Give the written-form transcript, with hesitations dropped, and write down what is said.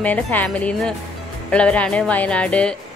അമ്മേന്റെ ഫാമിലിയിൽ നിന്ന് ഉള്ളവരാണ്. വയനാട്.